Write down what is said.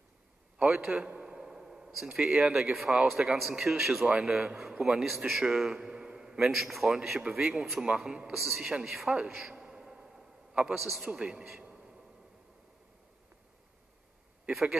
Heute sind wir eher in der Gefahr, aus der ganzen Kirche so eine humanistische, menschenfreundliche Bewegung zu machen. Das ist sicher nicht falsch, aber es ist zu wenig. Wir vergessen